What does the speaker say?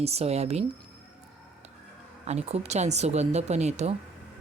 Soybean आणि खूप छान सुगंध पण येतो.